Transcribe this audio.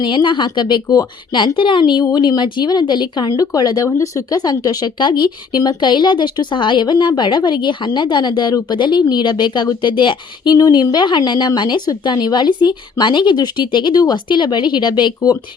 ಹಾಕಬೇಕು. ನಂತರ ನೀವು ನಿಮ್ಮ ಜೀವನದಲ್ಲಿ ಕಂಡುಕೊಳ್ಳದ ಒಂದು ಸುಖ ಸಂತೋಷಕ್ಕಾಗಿ ನಿಮ್ಮ ಕೈಲಾದಷ್ಟು ಸಹಾಯವನ್ನು ಬಡವರಿಗೆ ಅನ್ನದಾನದ ರೂಪದಲ್ಲಿ ನೀಡಬೇಕಾಗುತ್ತದೆ. ಇನ್ನು ನಿಂಬೆ ಹಣ್ಣನ್ನು ಮನೆ ಸುತ್ತ ನಿವಾಳಿಸಿ ಮನೆಗೆ ದೃಷ್ಟಿ ತೆಗೆದು ಹೊಸ್ತಿಲ ಬಳಿ ಇಡಬೇಕು.